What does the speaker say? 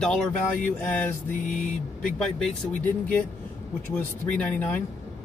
Dollar value as the Big Bite Baits that we didn't get, which was $3.99.